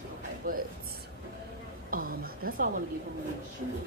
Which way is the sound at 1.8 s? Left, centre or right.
Right.